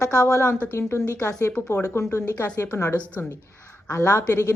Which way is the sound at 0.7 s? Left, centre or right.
Left.